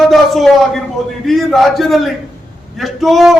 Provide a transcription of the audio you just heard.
ದಾಸೋಹ ಆಗಿರ್ಬೋದು, ಇಡೀ ರಾಜ್ಯದಲ್ಲಿ ಎಷ್ಟೋ.